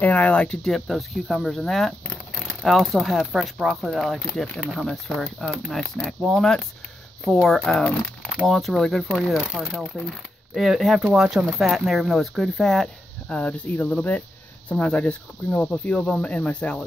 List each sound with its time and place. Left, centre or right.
0.0 s speech: left
0.7 s speech: centre
4.4 s speech: centre
13.3 s speech: centre